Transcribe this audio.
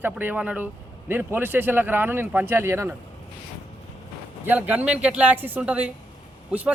అప్పుడు ఏమన్నాడు? నేను పోలీస్ స్టేషన్లకు రాను, నేను పంచాయతీ చేయను అన్నాడు. ఇలా గన్మెన్కి ఎట్లా యాక్సెస్ ఉంటుంది? పుష్ప.